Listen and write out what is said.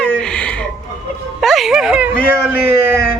Happy Holi.